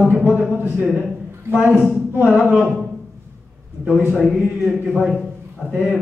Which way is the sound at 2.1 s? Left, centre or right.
Right.